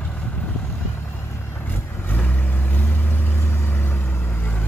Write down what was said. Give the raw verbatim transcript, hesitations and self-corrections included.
(no speech)